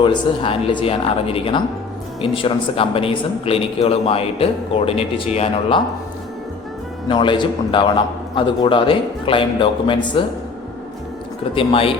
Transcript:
Handle ചെയ്യാൻ അറിഞ്ഞിരിക്കണം. Insurance കമ്പനീസും ക്ലിനിക്കുകളുമായിട്ട് coordinate ചെയ്യാനുള്ള നോളേജും ഉണ്ടാവണം. അതുകൂടാതെ ക്ലെയിം ഡോക്യുമെൻറ്റ്സ് കൃത്യമായി.